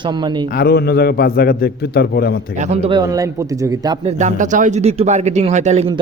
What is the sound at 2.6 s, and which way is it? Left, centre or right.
A man's voice, right.